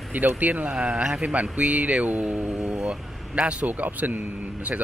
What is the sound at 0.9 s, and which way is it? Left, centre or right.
Speech, right.